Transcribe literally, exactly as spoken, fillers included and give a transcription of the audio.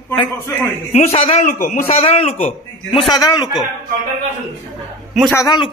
ମୁଁ ସାଧାରଣ ଲୋକ, ମୁଁ ସାଧାରଣ ଲୋକ, ମୁଁ ସାଧାରଣ ଲୋକ, ମୁଁ ସାଧାରଣ ଲୋକ।